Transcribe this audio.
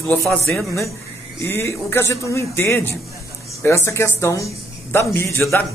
Fazendo, né? E o que a gente não entende é essa questão da mídia, da